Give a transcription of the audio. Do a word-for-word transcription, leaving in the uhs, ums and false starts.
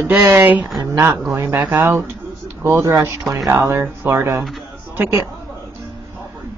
Day. I'm not going back out. Gold Rush, twenty dollar Florida ticket.